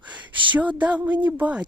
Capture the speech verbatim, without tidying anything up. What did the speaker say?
Що дав мені батько?